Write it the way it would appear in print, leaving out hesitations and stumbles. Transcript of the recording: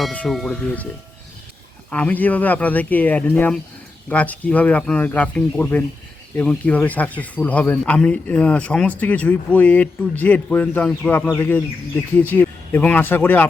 হতে শুরু করে দিয়েছে। আমি যেভাবে আপনাদেরকে অ্যাডেনিয়াম গাছ কীভাবে আপনারা গ্রাফটিং করবেন এবং কীভাবে সাকসেসফুল হবেন, আমি সমস্ত কিছুই পুরো A to Z পর্যন্ত আমি পুরো আপনাদেরকে দেখিয়েছি এবং আশা করি।